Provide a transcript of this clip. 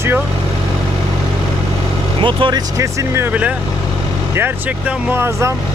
Motor hiç kesilmiyor bile. Gerçekten muazzam.